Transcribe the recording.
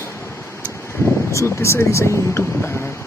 सो त्यसरी चाहिँ युट्युब।